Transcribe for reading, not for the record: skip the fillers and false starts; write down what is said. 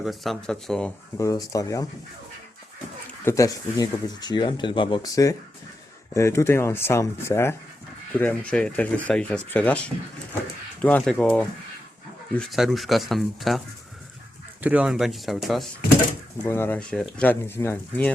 Tego samca, co go zostawiam. To też w niego wyrzuciłem, te dwa boksy. Tutaj mam samce, które muszę je też wystawić na sprzedaż. Tu mam tego już caruszka samca, który on będzie cały czas, bo na razie żadnych zmian nie.